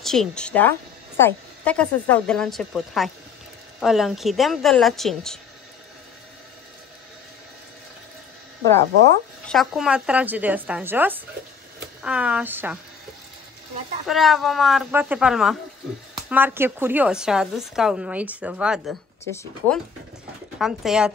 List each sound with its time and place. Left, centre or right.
0.0 s a woman's voice: centre
9.5 s a woman's voice: centre
14.0 s a woman's voice: centre
20.5 s a woman's voice: centre